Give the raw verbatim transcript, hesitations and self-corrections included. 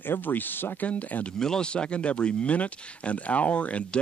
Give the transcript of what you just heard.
Every second and millisecond, every minute and hour and day.